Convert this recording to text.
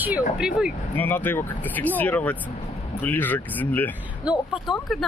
Привык. Ну, надо его как-то фиксировать ближе к земле. Но потом, когда